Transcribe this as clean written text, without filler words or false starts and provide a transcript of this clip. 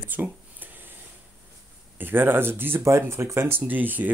Zu. Ich werde also diese beiden Frequenzen, die ich